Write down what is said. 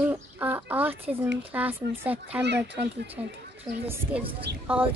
Our autism class in September 2023. This gives all